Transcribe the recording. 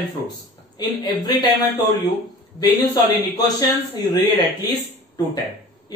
Fruits. In every time I told you, when you solve any questions, you read at least 2 times.